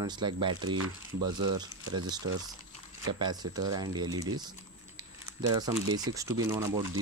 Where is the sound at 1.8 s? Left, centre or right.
Right.